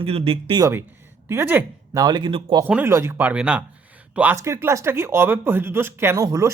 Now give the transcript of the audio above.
কিন্তু দেখতেই হবে, ঠিক আছে? না হলে কিন্তু কখনোই লজিক পারবে না। তো আজকের ক্লাসটা কি অব্যাপ্য হেতুদোষ কেন হলো